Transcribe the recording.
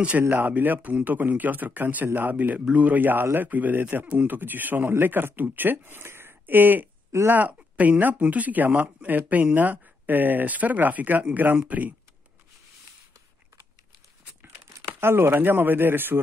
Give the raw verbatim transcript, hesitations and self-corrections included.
Cancellabile, appunto, con inchiostro cancellabile Blue Royal. Qui vedete appunto che ci sono le cartucce e la penna appunto si chiama eh, penna eh, sferografica Grand Prix. Allora andiamo a vedere sul